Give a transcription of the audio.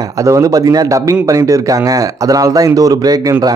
அதை வந்து பார்த்தீங்கன்னா டப்பிங் பண்ணிட்டு இருக்காங்க, அதனால தான் இந்த ஒரு பிரேக்குன்றாங்க.